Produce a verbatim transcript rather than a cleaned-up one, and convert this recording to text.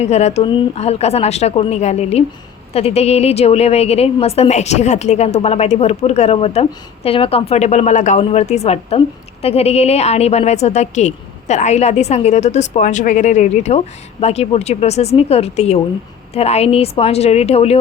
घरातून हलकासा नाश्ता करून निघालेली. तर तिथे गेली, जेवले वगैरे, मस्त मॅक्सी घातले, कारण तुम्हाला माहिती भरपूर गरम होतं, त्याच्यामुळे कम्फर्टेबल मला गाऊनवरतीच वाटतं. तर घरी गेले आणि बनवायचा होता केक. तर आईला आधी सांगितलं होतं, तू स्पॉन्ज वगैरे रेडी ठेव, बाकी पुढची प्रोसेस मी करते येऊन. तर आईनी स्पॉन्ज रेडी ठेवली.